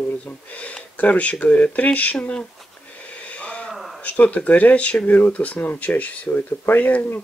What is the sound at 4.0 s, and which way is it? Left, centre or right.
Speech, left.